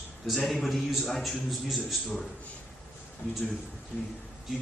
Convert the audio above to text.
Does anybody use iTunes Music Store? You do. Do you